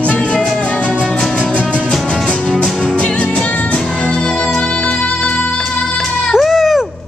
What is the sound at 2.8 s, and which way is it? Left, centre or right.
Music, left.